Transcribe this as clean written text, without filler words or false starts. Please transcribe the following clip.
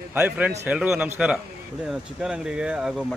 Hi friends, ಎಲ್ರಿಗೂ ನಮಸ್ಕಾರ. ನೋಡಿ, ನಾನು ಚಿಕನ್ ಅಂಗಡಿಗೆ ಹಾಗೂ.